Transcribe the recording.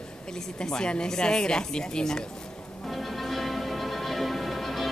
Felicitaciones. Bueno, gracias, Cristina.